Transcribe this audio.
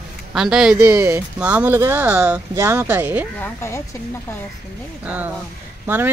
అంటే ఇది మామూలుగా జామకాయ, చిన్న కాయ వస్తుంది. మనం.